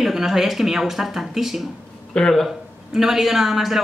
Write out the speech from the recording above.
Lo que no sabía es que me iba a gustar tantísimo. Es verdad. No me he leído nada más de la